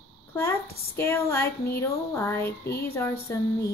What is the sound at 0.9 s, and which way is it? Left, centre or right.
Speech, centre.